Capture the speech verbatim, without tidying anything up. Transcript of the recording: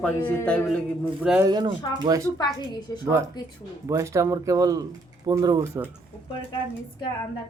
পাকিছে তাই বলে কি মুই বুড়া হয়ে গেল? বয়স সব কিছু পাকি গেছে, সব কিছু। বয়সটা আমার কেবল পনেরো বছর। ऊपर का नीच का अंदर।